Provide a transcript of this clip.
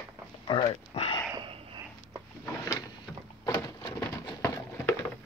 All right.